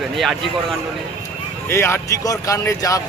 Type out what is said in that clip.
এই আরজিকর কাণ্ড নিয়ে? এই আরজিকর কাণ্ডে যা